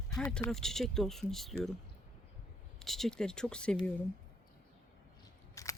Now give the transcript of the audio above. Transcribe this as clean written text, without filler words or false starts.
Her taraf çiçek de olsun istiyorum. Çiçekleri çok seviyorum.